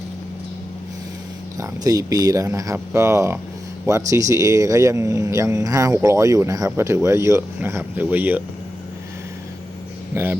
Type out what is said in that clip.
3-4 ปีแล้วนะครับ ก็วัด CCA ก็ยัง500-600อยู่นะครับ ก็ถือว่าเยอะนะครับ ถือว่าเยอะ นะ